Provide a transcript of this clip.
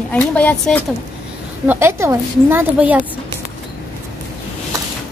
Они боятся этого. Но этого не надо бояться.